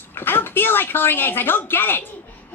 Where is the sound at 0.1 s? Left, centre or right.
Left.